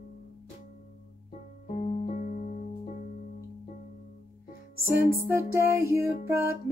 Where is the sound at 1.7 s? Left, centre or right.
Left.